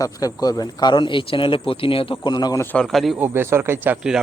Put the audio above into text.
Subscribe করবেন, কারণ এই চ্যানেলে প্রতিনিয়ত কোনো না কোনো সরকারি ও বেসরকারি চাকরির।